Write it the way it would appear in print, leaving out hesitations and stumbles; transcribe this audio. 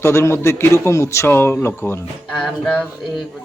তাদের মধ্যে কিরকম উৎসাহ লক্ষ্য করেন? আমরা এই।